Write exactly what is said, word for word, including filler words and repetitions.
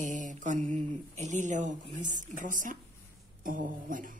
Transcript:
Eh, con el hilo, como es rosa, o bueno,